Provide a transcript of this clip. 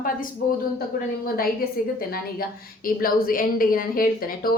ಸಂಪಾದಿಸ್ಬೋದು ಅಂತ ಕೂಡ ನಿಮ್ಗೊಂದು ಐಡಿಯಾ ಸಿಗುತ್ತೆ. ನಾನೀಗ ಈ ಬ್ಲೌಸ್ ಎಂಡಿಗೆ ನಾನು ಹೇಳ್ತೇನೆ.